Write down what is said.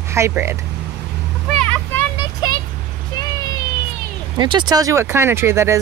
Hybrid. I found the kid tree! It just tells you what kind of tree that is.